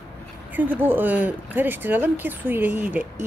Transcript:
Çünkü bu karıştıralım ki su ile iyice.